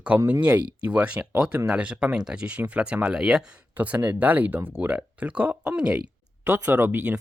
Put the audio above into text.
Tylko mniej. I właśnie o tym należy pamiętać. Jeśli inflacja maleje, to ceny dalej idą w górę, tylko o mniej. To, co robi